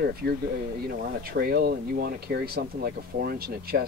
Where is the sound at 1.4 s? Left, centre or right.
Right.